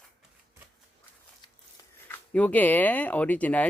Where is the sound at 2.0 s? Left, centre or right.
Centre.